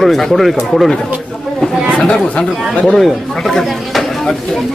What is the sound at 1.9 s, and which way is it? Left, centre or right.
Speech, centre.